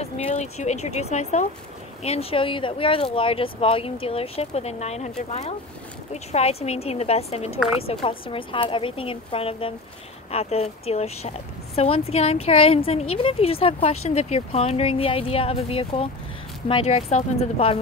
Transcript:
Merely to introduce myself and show you that we are the largest volume dealership within 900 miles. We try to maintain the best inventory so customers have everything in front of them at the dealership. So once again, I'm Kara Hinson. Even if you just have questions, if you're pondering the idea of a vehicle, my direct cell phone's at the bottom.